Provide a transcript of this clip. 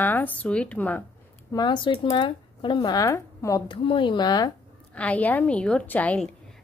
ମା ସୁଇଟ୍ ମା, ମା ସୁଇଟ୍ ମା କ'ଣ? ମା ମଧୁମୟୀ ମା, I am your child.